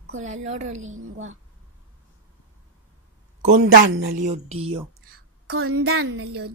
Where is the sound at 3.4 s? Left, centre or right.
Right.